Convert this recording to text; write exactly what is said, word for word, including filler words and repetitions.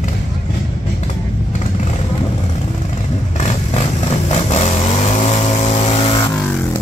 (no speech)